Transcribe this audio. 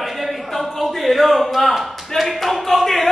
Deve estar um caldeirão lá! Deve estar um caldeirão!